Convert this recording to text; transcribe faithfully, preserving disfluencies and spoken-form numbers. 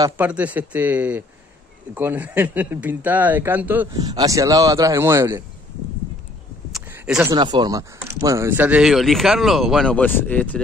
Partes este, con el pintada de canto hacia el lado de atrás del mueble. Esa es una forma. Bueno, ya te digo, lijarlo, bueno, pues este,